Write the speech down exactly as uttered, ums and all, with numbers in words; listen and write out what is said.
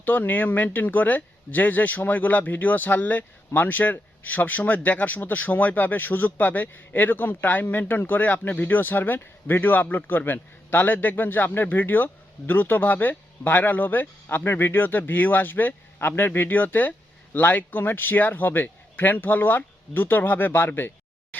তো নিয়ম মেনটেন করে যে যে সময়গুলো ভিডিও ছাড়লে মানুষের সবসময় দেখার মতো সময় পাবে, সুযোগ পাবে, এরকম টাইম মেনটেন করে আপনি ভিডিও ছাড়বেন, ভিডিও আপলোড করবেন। তাহলে দেখবেন যে আপনার ভিডিও দ্রুতভাবে ভাইরাল হবে, আপনার ভিডিওতে ভিউ আসবে, আপনার ভিডিওতে like, comment, share হবে, ফ্রেন্ড ফলোয়ার দ্রুতভাবে বাড়বে।